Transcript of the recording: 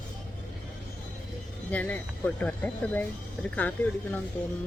ഞാൻ പോയിട്ട് വരട്ടെ. ബൈ. ഒരു കാപ്പി കുടിക്കണമെന്ന് തോന്നുന്നു.